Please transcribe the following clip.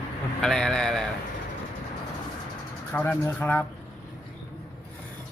อะไรอะไรอะไรอะไร ข้าวหน้าเนื้อครับ